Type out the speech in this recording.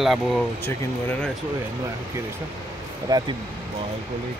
अब check in गरेर यसो हेर्नु आएको के रहेछ। राति भएकोले।